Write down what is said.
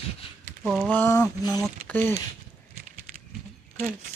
പോവാം നമുക്ക്.